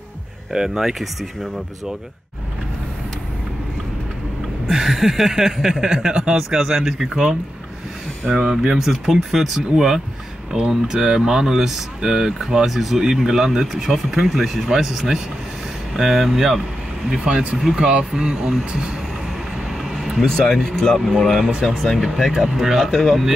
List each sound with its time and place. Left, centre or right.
0.5 s speech: centre
4.6 s speech: centre
6.3 s speech: centre
8.4 s speech: centre
17.2 s speech: right
20.0 s a sound: centre
20.2 s speech: centre
22.8 s speech: centre